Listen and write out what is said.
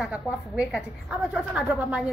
Akakwafu bwe kati abakyotona tobamanyi.